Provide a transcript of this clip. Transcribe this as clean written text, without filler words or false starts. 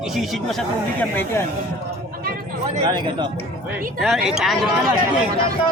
Isisid mo sa tubig yan, pwede yan. Yan, ganito. Yan, 800 na lang, sige.